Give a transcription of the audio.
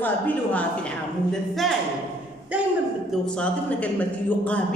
يقابلها في العمود الثاني. دائما لو صادفنا كلمة يقابلها.